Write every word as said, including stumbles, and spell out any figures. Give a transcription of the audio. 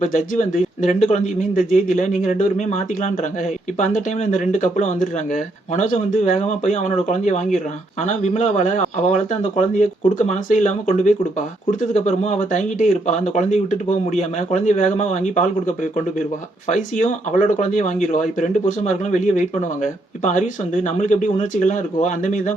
இப்ப ஜட்ஜி வந்து இந்த ரெண்டு குழந்தையுமே இந்த தேதியில நீங்க ரெண்டு பேருமே மாத்திக்கலான்றாங்க. இப்ப அந்த டைம்ல இந்த ரெண்டு கப்பலும் வந்துடுறாங்க. மனோஜன் வந்து வேகமா போய் அவனோட குழந்தைய வாங்கிடுறான். ஆனா விமலாவால அவ வளர்த்த அந்த குழந்தைய கொடுக்க மனசே இல்லாம கொண்டு போய் கொடுப்பா. கொடுத்ததுக்கு அப்புறமும் அவ தயங்கிட்டே இருப்பா. அந்த குழந்தைய விட்டுட்டு போக முடியாம குழந்தைய வேகமா வாங்கி பால் கொடுக்க போய் கொண்டு போயிருவா. ஃபைசியும் அவளோட குழந்தைய வாங்கிடுவா. இப்ப ரெண்டு புருஷன்மார்களும் வெளியே வெயிட் பண்ணுவாங்க. இப்ப ஹரிஸ் வந்து நம்மளுக்கு எப்படி உணர்ச்சிகள்லாம் இருக்கோ அந்த மாதிரி தான்.